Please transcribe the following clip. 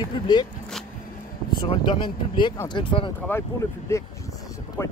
Public, sur un domaine public, en train de faire un travail pour le public. Ça peut pas être.